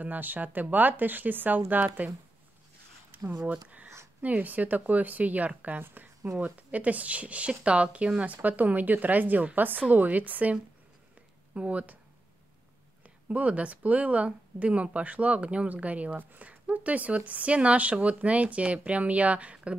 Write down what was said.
Наши атыбаты шли солдаты. Вот. Ну и все такое, все яркое. Вот. Это считалки у нас. Потом идет раздел пословицы. Вот. Было да сплыло, дымом пошло, огнем сгорело. Ну, то есть вот все наши, вот, знаете, прям я, когда